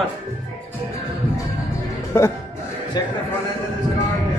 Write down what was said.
Check the front end of this car.